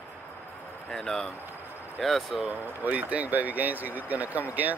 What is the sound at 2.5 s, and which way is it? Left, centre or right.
Speech, right.